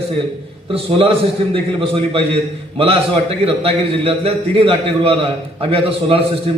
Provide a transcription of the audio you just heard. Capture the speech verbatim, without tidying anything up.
असेल तर solar system देखील बसवली पाहिजेत. मला असं वाटतं की रत्नागिरी जिल्ह्यातल्या तिन्ही नाट्यगृहांना आम्ही आता सोलार सिस्टीम.